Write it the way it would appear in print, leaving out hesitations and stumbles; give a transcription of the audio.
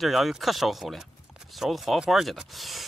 这洋芋可烧好了，烧的黄黄的了。